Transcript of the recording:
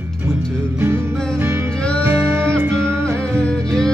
Winter looming just ahead, yeah.